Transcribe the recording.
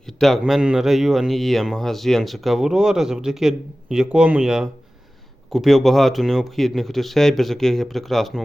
І так, в мене на районі є магазин СК «Аврора», завдяки якому я купив багато необхідних речей, без яких я прекрасно.